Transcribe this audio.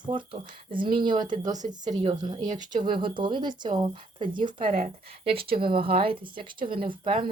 Комфорту змінювати досить серйозно. І якщо ви готові до цього, тоді вперед. Якщо ви вагаєтесь, якщо ви не впевнені,